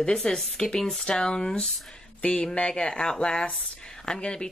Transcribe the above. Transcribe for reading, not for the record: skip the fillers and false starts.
This is Skipping Stones, the Mega Outlast. I'm going to be